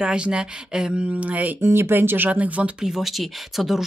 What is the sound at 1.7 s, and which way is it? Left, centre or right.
Speech, right.